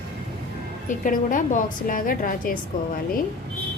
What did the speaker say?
ఇక్కడ కూడా బాక్స్ లాగా డ్రా చేసుకోవాలి.